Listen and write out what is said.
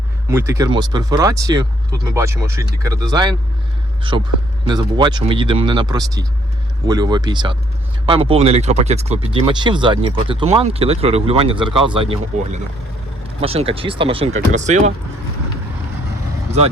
Мультикермо з перфорацією. Тут ми бачимо шильдик R-Design, щоб не забувати, що ми їдемо не на простій Volvo V50. Маємо повний електропакет склопідіймачів, задні протитуманки, електрорегулювання дзеркал заднього огляду. Машинка чиста, машинка красива. Задня.